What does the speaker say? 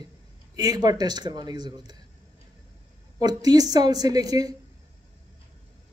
एक बार टेस्ट करवाने की ज़रूरत है। और 30 साल से लेके